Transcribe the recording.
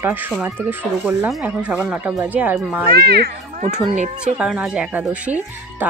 সময় থেকে শুরু করলাম, এখন সকাল 9টা বাজে। আর মা এদিকে উঠোন লেপছে, কারণ আজ একাদশী।